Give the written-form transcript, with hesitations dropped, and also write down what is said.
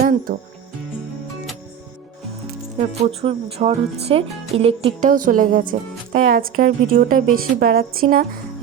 তো প্রচুর ঝড় হচ্ছে, ইলেকট্রিকটাও চলে গেছে, তাই আজকে আর ভিডিওটা বেশি বাড়াচ্ছি না।